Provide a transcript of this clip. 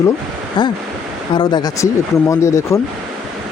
হ্যাঁ, আরও দেখাচ্ছি, একটু মন দিয়ে দেখুন।